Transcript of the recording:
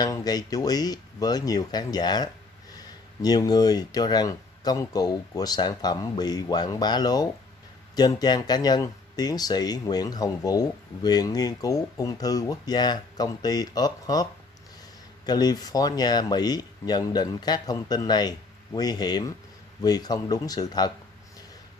Gây chú ý với nhiều khán giả. Nhiều người cho rằng công cụ của sản phẩm bị quảng bá lố. Trên trang cá nhân, tiến sĩ Nguyễn Hồng Vũ, Viện Nghiên cứu Ung thư Quốc gia, công ty Of Hope, California, Mỹ, nhận định các thông tin này nguy hiểm vì không đúng sự thật.